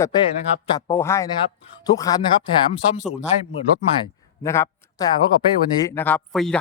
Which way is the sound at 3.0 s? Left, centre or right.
Centre.